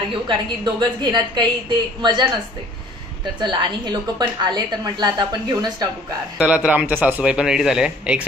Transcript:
घेऊ, कारण की दोघंच घेण्यात काही ते मजा नसते. तर चला, आणि हे लोक पण आले, तर म्हटलं आता आपण घेऊनच टाकू कार. चला तर आमच्या सासूबाई पण रेडी झाले. एक.